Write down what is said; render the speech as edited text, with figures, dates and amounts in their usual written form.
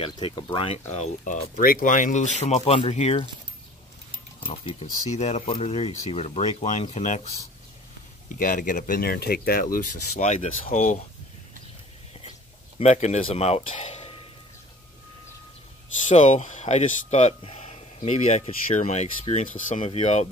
Got to take a brake line loose from up under here. I don't know if you can see that up under there. You see where the brake line connects. You got to get up in there and take that loose and slide this whole mechanism out. So I just thought maybe I could share my experience with some of you out.